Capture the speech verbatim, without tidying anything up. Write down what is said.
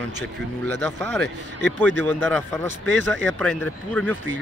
Non c'è più nulla da fare e poi devo andare a fare la spesa e a prendere pure mio figlio.